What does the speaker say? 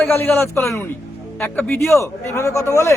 গালিগালাজ করেন উনি। একটা ভিডিও এইভাবে কথা বলে।